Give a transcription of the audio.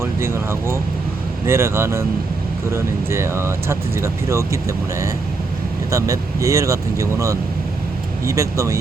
홀딩을 하고 내려가는 그런 이제 차트지가 필요 없기 때문에 일단 예열 같은 경우는 200도면.